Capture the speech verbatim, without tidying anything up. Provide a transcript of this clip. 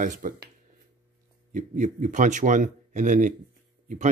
But you, you, you punch one, and then you, you punch.